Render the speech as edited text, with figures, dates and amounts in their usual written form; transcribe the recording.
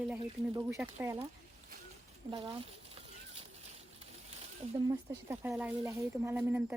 आहे, तुम्ही बघू शकता याला. बघा, एकदम मस्त सीताफळं लागलेले आहे. तुम्हाला मी नंतर.